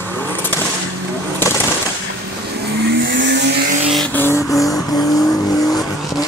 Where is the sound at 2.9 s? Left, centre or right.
Right.